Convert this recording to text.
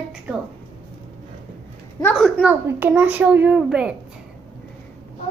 Let's go. No, no, we cannot show your bed.